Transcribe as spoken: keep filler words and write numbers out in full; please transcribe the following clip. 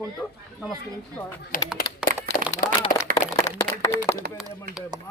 ఉంటూ నమస్కరించి. అమ్మా, మీకు అందరికీ చెప్పేది ఏమంటే.